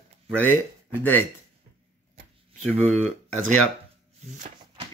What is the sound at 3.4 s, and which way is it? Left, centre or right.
Speech, left.